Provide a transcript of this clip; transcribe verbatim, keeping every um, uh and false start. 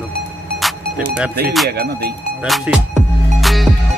تے پیپسی۔ دہی وی ہیگا نا، دہی۔ پیپسی۔